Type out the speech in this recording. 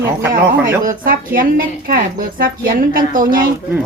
เอาคัดลอกก่อนเร็ว ให้เบิกทรัพย์เขียนเม็ดค่ะ เบิกทรัพย์เขียนมันจังโตใหญ่